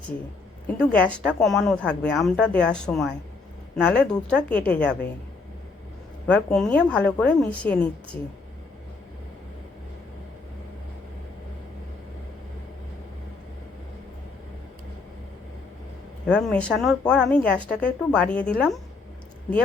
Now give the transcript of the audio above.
কিন্তু গ্যাসটা কমানো থাকবে আমটা দেওয়ার সময়, নালে দুধটা কেটে যাবে। এবার কমিয়ে ভালো করে মিশিয়ে নিচ্ছি। এবার মেশানোর পর আমি গ্যাসটাকে একটু বাড়িয়ে দিলাম, দিয়ে।